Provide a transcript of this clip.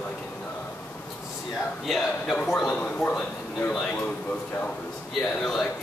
Like in Seattle? Yeah, no, Portland, and they're like, both calipers. Yeah, they're like,